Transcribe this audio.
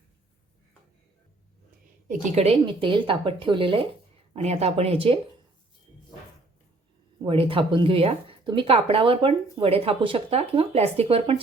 एकीकडे मी तेल तापत ठेवलेलं आहे आणि आता आपण याचे वडे थापून घेऊया. तुम्ही कापडावर पण वडे थापू शकता किंवा प्लॅस्टिकवर पण.